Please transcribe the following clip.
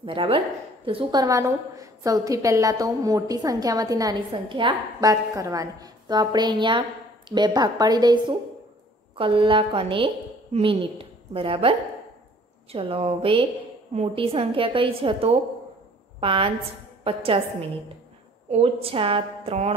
બરાબર? તો શું કરવાનું? સૌથી પહેલાં તો મોટી સંખ્યામાંથી નાની સંખ્યા બાદ કરવાની. તો આપણે અહીંયા બે ભાગ પાડી દઈશું, કલાક અને મિનિટ. બરાબર? ચલો, હવે મોટી સંખ્યા કઈ છે? તો 5 50 મિનિટ ઓછા 3.